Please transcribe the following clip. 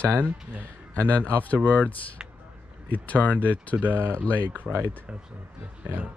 Seine, and then afterwards it turned it to the lake, right? Absolutely. Yeah.